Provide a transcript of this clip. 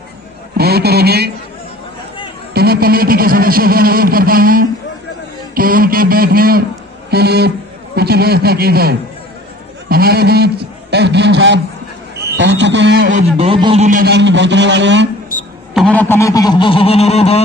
वही करेंगे। तो मैं कमेटी के सदस्यों से अनुरोध करता हूं कि उनके बैठने के लिए उचित व्यवस्था की जाए। हमारे बीच SDM साहब पहुंच चुके हैं और बहुत जल्दी मैदान में पहुंचने वाले हैं। तो मेरा कमेटी के सदस्यों से अनुरोध है।